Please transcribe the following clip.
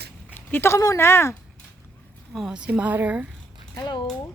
Dito ka muna. Oh, si Mother. Hello.